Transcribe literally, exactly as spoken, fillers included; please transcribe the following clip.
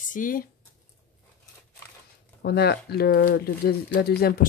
Ici, on a le, le, la deuxième pochette.